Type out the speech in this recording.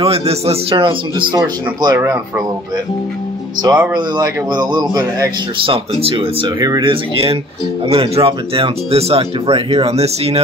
Enjoyed this. Let's turn on some distortion and play around for a little bit. So I really like it with a little bit of extra something to it. So here it is again. I'm going to drop it down to this octave right here on this E note.